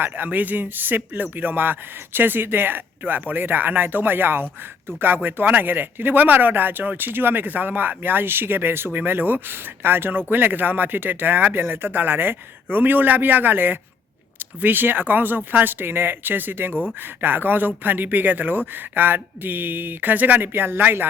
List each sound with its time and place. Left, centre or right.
0.0 s speech: right